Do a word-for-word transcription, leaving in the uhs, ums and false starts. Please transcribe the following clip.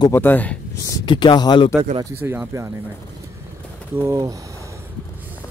को पता है कि क्या हाल होता है कराची से यहाँ पे आने में। तो।